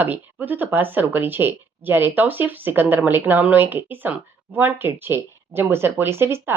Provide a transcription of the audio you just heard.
આવી વધુ તપાસ શરૂ કરી છે, જ્યારે તૌસીફ સિકંદર મલિક નામનો એક ઇસમ વોન્ટેડ છે. જંબુસર પોલીસે વિસ્તાર.